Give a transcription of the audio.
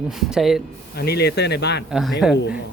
ใช้ อันนี้เลเซอร์ในบ้านในอู่